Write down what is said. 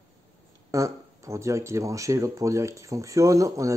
Un pour dire qu'il est branché, l'autre pour dire qu'il fonctionne. On a